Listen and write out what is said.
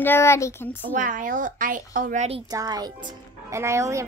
Already can see. Wow, I already died. And I only have